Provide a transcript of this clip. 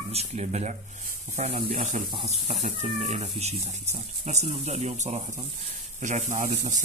مشكلة بلع، وفعلا بآخر الفحص فتحنا التم لقينا في شيء تحت اللسان. نفس المبدأ اليوم صراحة رجعت انعادت نفس.